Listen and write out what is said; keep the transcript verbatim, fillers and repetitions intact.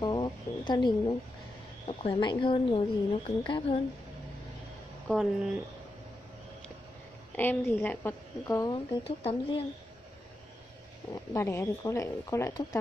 Có thân hình nó, nó khỏe mạnh hơn rồi thì nó cứng cáp hơn. Còn em thì lại có có cái thuốc tắm riêng, bà đẻ thì có lại có loại thuốc tắm.